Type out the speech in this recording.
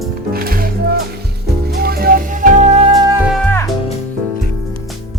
돈이 없습니다.